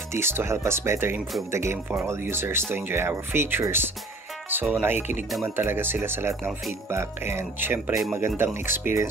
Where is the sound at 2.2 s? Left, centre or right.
Right.